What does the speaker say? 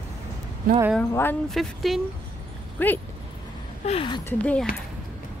Now 1:15. Great. Today.